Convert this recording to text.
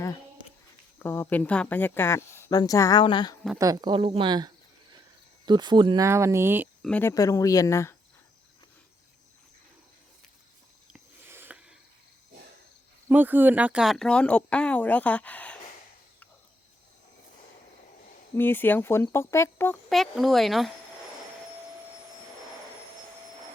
ก็เป็นภาพบรรยากาศตอนเช้านะ มาต่อยก็ลุกมา ตุดฝุ่นนะ วันนี้ไม่ได้ไปโรงเรียนนะ เมื่อคืนอากาศร้อนอบอ้าวแล้วค่ะ มีเสียงฝนป๊อกแป๊กป๊อกแป๊กด้วยเนาะ